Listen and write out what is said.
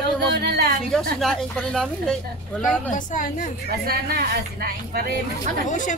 Lugaw na lang. Bigas, sinaing pa rin namin eh. Wala na. Basa na. Basa na, sinaing pa rin. Oo, syempre.